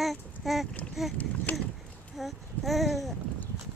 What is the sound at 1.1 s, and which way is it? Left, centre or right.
Speech, left.